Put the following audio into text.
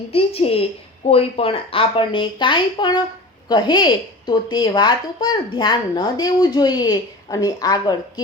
છે. કોઈ પણ આપણને કાંઈ પણ કહે તો તે વાત ઉપર ધ્યાન ન દેવું જોઈએ અને આગળ.